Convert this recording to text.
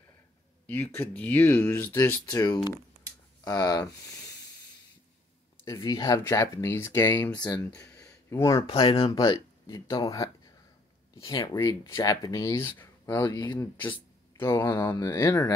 You could use this to, if you have Japanese games and you want to play them, but you can't read Japanese, well, you can just go on the internet.